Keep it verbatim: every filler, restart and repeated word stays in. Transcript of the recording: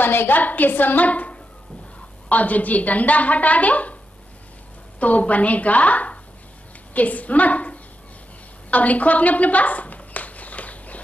बनेगा किस्मत, और जो जी डंडा हटा दो तो बनेगा किस्मत। अब लिखो अपने अपने पास।